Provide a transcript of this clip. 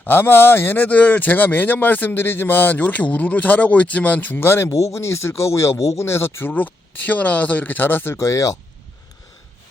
아마 얘네들 제가 매년 말씀드리지만 이렇게 우르르 자라고 있지만 중간에 모근이 있을 거고요. 모근에서 주르륵 튀어나와서 이렇게 자랐을 거예요.